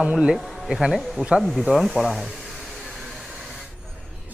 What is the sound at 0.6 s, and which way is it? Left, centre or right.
Hair dryer, centre.